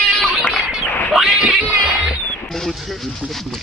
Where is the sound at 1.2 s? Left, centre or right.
Right.